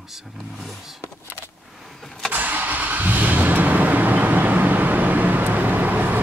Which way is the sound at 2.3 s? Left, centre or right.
Right.